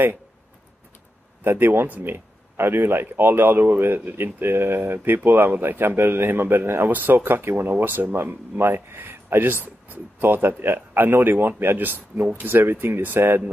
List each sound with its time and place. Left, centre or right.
1.4 s speech: right